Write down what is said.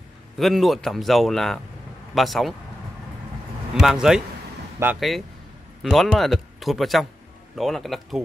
Gân lụa tẩm dầu là ba sóng, màng giấy và cái nón nó là được thụt vào trong. Đó là cái đặc thù.